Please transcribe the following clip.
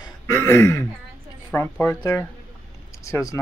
Front part there. See how it's